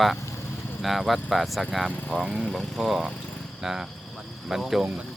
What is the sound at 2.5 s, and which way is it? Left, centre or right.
Speech, centre.